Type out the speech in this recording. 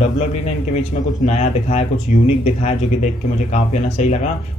WWE ने इनके बीच में कुछ नया दिखाया, कुछ यूनिक दिखाया, जो कि देख के मुझे काफ़ी ज़्यादा सही लगा।